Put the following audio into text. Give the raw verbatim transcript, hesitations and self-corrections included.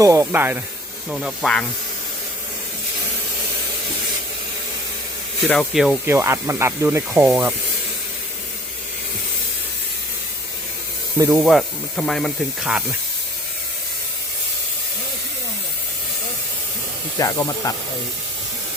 ออกได้นะโน่นนะฟาง ที่เราเกี่ยวเกี่ยวอัดมันอัดอยู่ในคอครับ ไม่รู้ว่าทำไมมันถึงขาดนะ พี่จ่าก็มาตัดไอ้